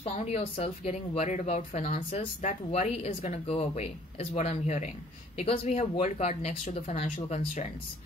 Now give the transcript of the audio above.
Found yourself getting worried about finances, that worry is going to go away, is what I'm hearing, because we have World card next to the financial constraints.